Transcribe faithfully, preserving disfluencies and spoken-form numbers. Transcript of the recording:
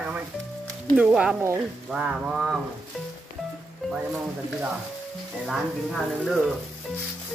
เอาไหม ดูว่ามอง ว่ามอง ว่าจะมองสันติลาให้ร้านกินข้าวนึงเด้อ